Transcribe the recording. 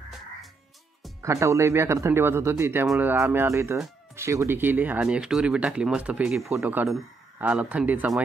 खटाव लय बेकार थंडी वाजत होती, त्यामुळं आम्ही आलो इथं, शेकोटी केली आणि एक स्टोरी बी टाकली मस्तपैकी फोटो काढून. आला थंडीचा.